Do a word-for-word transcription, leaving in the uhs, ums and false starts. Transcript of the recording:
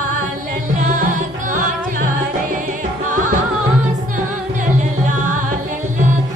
लगा जा रे, हाँ संदल लाल।